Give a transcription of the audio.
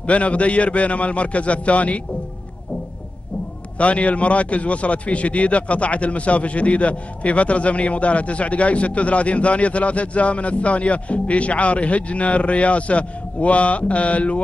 بن غدير. بينما المركز الثاني، ثاني المراكز وصلت فيه شديدة، قطعت المسافة شديدة في فترة زمنية مقدارها 9 دقائق 36 ثانية 3 أجزاء من الثانية بشعار هجن الرياسة.